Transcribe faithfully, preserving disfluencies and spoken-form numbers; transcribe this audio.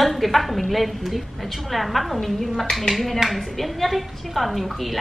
Nâng cái mắt của mình lên. Nói chung là mắt của mình như mặt mình như thế nào mình sẽ biết nhất ấy, chứ còn nhiều khi là.